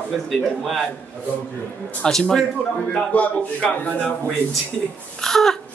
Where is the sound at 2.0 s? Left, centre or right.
Centre.